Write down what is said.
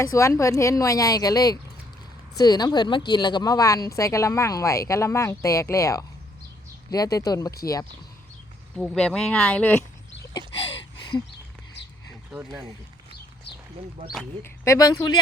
สวนเพิ่นเห็นหน่วยใหญ่ก็เลย ซื้อนำเพิ่นมากินแล้วก็มาหว่านใส่กะละมังไว้กะละมังแตกแล้ว เหลือแต่ต้นมะเขียบ ปลูกแบบง่ายๆเลย ต้นนั่น มันบ่ติด ไปเบิ่งทุเรียน